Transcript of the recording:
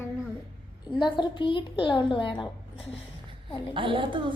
ഇന്നൊക്കെ പീട്ടുള്ളതുകൊണ്ട് വേണം. അല്ലെങ്കിൽ അല്ലാത്ത.